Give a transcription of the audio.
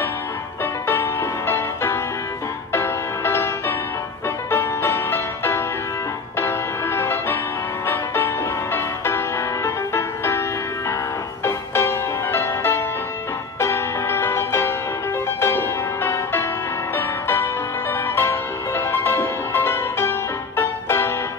(no speech)